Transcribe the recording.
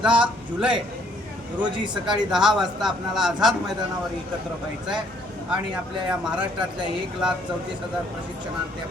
10 जुलै रोजी सकाळी 10 वाजता आपल्याला आझाद मैदानावर एकत्र व्हायचं आहे आणि आपल्या या महाराष्ट्रातल्या 1,34,000 प्रशिक्षणार्थी.